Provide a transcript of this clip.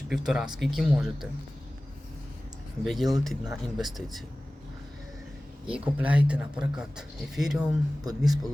Півтора, скільки можете виділити на інвестиції. І купляєте, наприклад, ефіріум по 2,5.